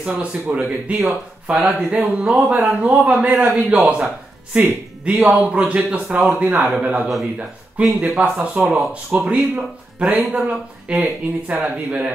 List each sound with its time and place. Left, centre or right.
0.0 s a man's voice: right
2.4 s speech: centre
2.8 s a man's voice: right